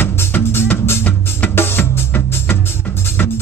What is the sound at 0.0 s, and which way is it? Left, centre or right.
Music, left.